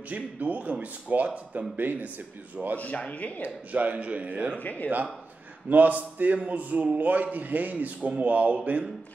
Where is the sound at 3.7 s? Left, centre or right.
Right.